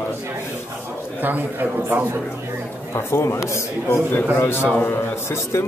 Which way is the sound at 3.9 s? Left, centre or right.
Left.